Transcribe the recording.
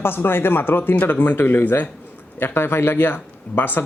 Passport বানাইতে মাত্র তিনটা ডকুমেন্ট অইলে অই যায়। একটা পাইলা গিয়া বার্থ।